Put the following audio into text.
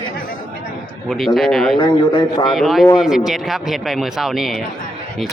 วุฒิชัยได้ นั่งอยู่ในป่าล้วน 447 ครับเฮ็ดไปมือเศร้านี่